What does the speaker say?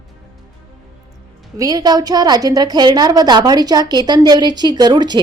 वीरगावच्या राजेंद्र खैरनार व दाभाडीच्या केतन देवरेची गरुड झेप.